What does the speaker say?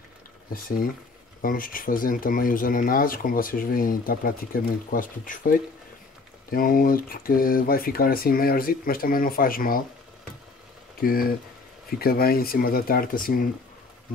Assim. Vamos desfazendo também os ananases, como vocês veem está praticamente quase tudo desfeito. Tem um outro que vai ficar assim maiorzito, mas também não faz mal, que fica bem em cima da tarte, assim.